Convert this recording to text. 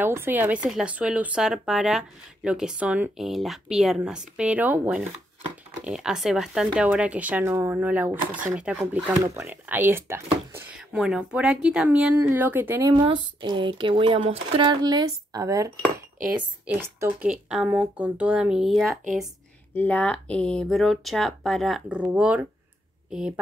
Uso y a veces la suelo usar para lo que son las piernas, pero bueno, hace bastante ahora que ya no la uso, se me está complicando poner. Ahí está. Bueno, por aquí también lo que tenemos que voy a mostrarles, a ver, es esto que amo con toda mi vida, es la brocha para rubor.